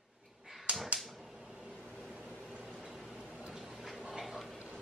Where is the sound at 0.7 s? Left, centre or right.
Right.